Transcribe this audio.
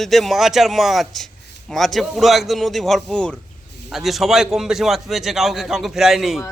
নদীতে মাছ আর মাছ, মাছে পুরো একদম নদী ভরপুর। আজকে সবাই কম বেশি মাছ পেয়েছে, কাউকে কাউকে ফেরায়নি।